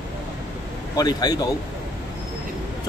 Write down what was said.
我哋睇到。